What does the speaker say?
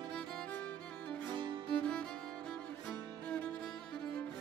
(no speech)